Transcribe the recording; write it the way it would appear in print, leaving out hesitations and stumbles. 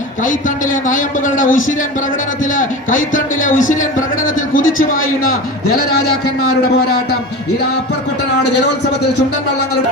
കൈത്തണ്ടിലെ നയമ്പുകളുടെ ഉശിരൻ പ്രകടനത്തില്, കൈത്തണ്ടിലെ ഉശിരൻ പ്രകടനത്തിൽ കുതിച്ചു പായുന്ന ജലരാജാക്കന്മാരുടെ പോരാട്ടം. ഇതാ അപ്പർ കുട്ടനാട് ജലോത്സവത്തിൽ ചുണ്ടൻ വള്ളങ്ങളുടെ.